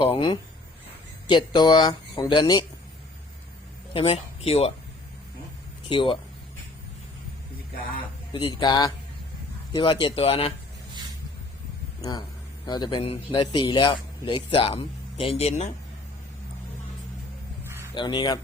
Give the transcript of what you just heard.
ของ 7ตัวของเดือนนี้ ใช่ไหมคิวอะ คิวอะ พฤศจิกา พฤศจิกา ที่ว่า7ตัวนะ เราจะเป็นได้4แล้วเหลืออีก3ใจเย็นๆนะ แต่วันนี้ครับ